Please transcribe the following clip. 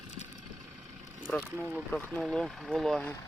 Бракнуло вологи.